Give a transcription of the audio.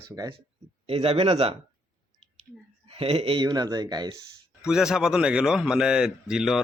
গাইছ। এই যাবি না যা? এইও নাযায় গাইছ। পূজা চাবাতো নেগেলো, মানে দিলৰ।